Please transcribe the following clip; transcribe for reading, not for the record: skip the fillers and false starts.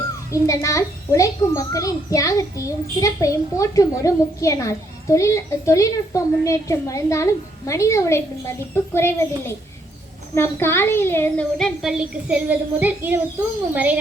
இந்த நாள் உழைக்கும் மக்களின் தியாகத்தையும் சிறப்பையும் போற்றும் ஒரு முக்கிய நாள். தொழில்நுட்ப முன்னேற்றம் வளர்ந்தாலும் மனித உழைப்பின் மதிப்பு குறைவதில்லை. நாம் காலையில் எழுந்தவுடன் பள்ளிக்கு செல்வது முதல் இரவு தூங்கும் வரை.